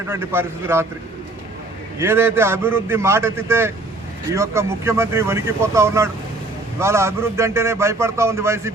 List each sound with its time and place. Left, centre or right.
0.1 s a man's voice: centre
2.0 s a man's voice: centre